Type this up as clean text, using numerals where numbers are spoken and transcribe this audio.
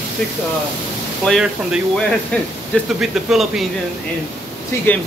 Six players from the U.S. just to beat the Philippines in SEA Games.